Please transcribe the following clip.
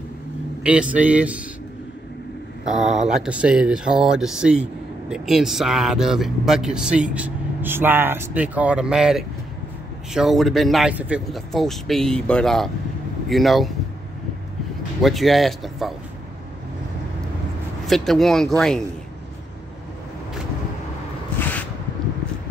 SS. Like I said, it's hard to see the inside of it. Bucket seats, slide stick automatic. Sure would have been nice if it was a 4-speed, but you know what you asking for. 51 grand.